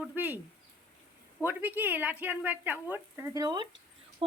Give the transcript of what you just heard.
উঠবি? উঠবি কি? লাঠি আনবো একটা, উঠ তাড়াতাড়ি উঠ।